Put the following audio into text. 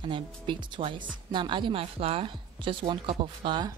And I baked twice. Now I'm adding my flour, just 1 cup of flour.